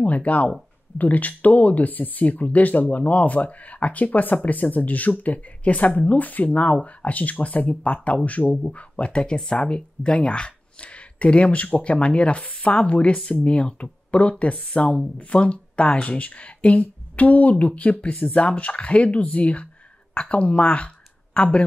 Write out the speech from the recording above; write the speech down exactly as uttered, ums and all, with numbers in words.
Legal durante todo esse ciclo, desde a Lua Nova, aqui com essa presença de Júpiter, quem sabe no final a gente consegue empatar o jogo ou até, quem sabe, ganhar. Teremos, de qualquer maneira, favorecimento, proteção, vantagens em tudo que precisarmos reduzir, acalmar, abrandar.